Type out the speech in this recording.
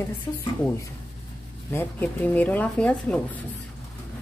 Essas coisas, né? Porque primeiro eu lavei as louças.